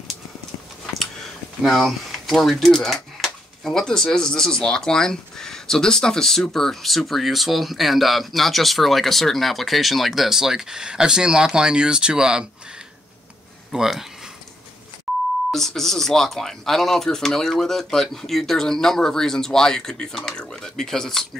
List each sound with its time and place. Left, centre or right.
0.9 s speech: centre
13.7 s speech: centre
15.1 s beep: centre
15.5 s speech: centre